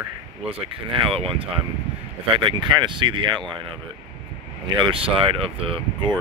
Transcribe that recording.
Was a canal at one time. In fact, I can kind of see the outline of it on the other side of the gorge.